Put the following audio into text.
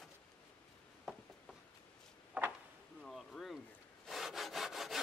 Not a lot of room here.